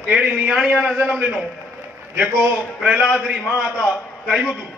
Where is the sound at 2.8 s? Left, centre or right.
Centre.